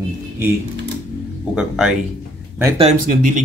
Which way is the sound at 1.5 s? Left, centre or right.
Centre.